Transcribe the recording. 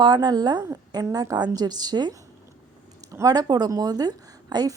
வாணலில் எண்ணெய் காஞ்சிருச்சு. வடை போடும்போது ஹை.